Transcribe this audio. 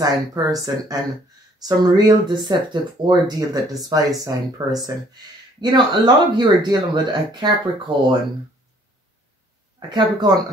Sign person and some real deceptive ordeal that this fire sign person. You know, a lot of you are dealing with a Capricorn. A Capricorn.